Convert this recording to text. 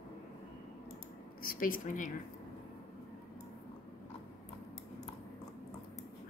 Space plane hangar.